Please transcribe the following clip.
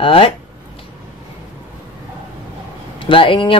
Đấy. Và anh em.